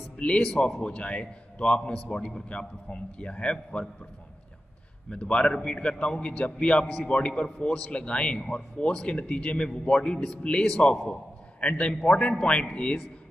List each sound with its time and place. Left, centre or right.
0.2 s a man's voice: left
5.1 s a man's voice: centre